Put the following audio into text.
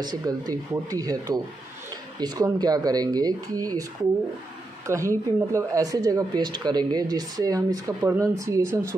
ऐसी गलती होती है तो इसको हम क्या करेंगे कि इसको कहीं पे मतलब ऐसे जगह पेस्ट करेंगे जिससे हम इसका प्रोनाउंसिएशन।